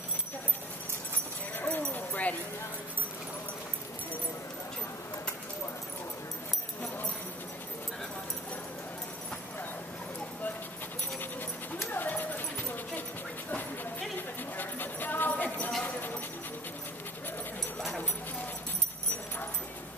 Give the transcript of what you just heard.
Oh, Bratty.